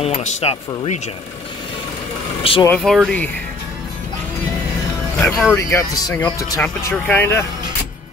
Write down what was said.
Want to stop for a regen. So I've already got this thing up to temperature, kinda.